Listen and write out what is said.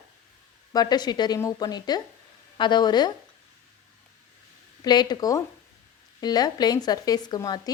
Butter ஷீட்டை remove பண்ணிவிட்டு அதை ஒரு பிளேட்டுக்கோ இல்லை பிளெயின் சர்ஃபேஸ்க்கு மாற்றி.